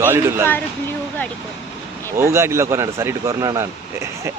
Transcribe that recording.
ಜಾಲಿಡುಲ್ಲ. Car blue ಗಾಡಿ ಕೊಡ್ತೀನಿ. ಓ ಗಾಡಿಲ ಕೊನಾಡು ಸರಿಟ್ ಕೊರ್ನ ನಾನು.